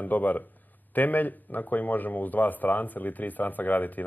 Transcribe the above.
Dobar temelj na koji možemo uz dva stranca ili tri stranca graditi.